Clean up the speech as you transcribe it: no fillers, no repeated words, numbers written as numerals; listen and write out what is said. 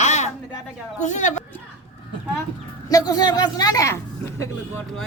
குசுன இந்த குசுன பேசுனானே.